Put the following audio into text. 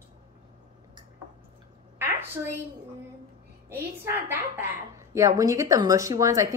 Actually, maybe it's not that bad. Yeah, when you get the mushy ones, I think.